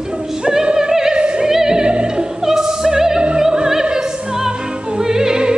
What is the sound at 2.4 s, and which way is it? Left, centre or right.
Opera, centre.